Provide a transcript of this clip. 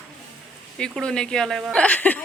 इकडून एक आलाय बा.